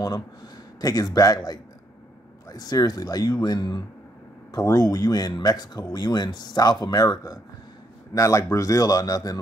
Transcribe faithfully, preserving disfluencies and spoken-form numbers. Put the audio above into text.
On him, take his back, like, like seriously, like you in Peru, you in Mexico, you in South America, not like Brazil or nothing.